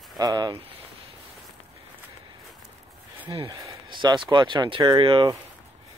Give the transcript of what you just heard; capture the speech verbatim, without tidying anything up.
Um, Sasquatch, Ontario.